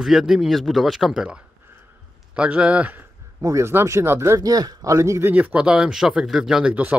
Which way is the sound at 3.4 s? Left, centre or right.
Right.